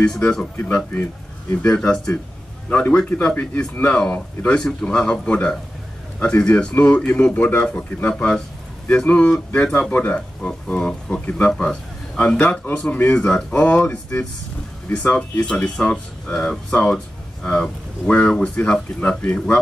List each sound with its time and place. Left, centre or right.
0.0 s speech: centre
14.9 s speech: centre